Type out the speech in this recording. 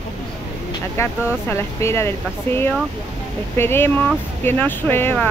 Acá todos a la espera del paseo. Esperemos que no llueva.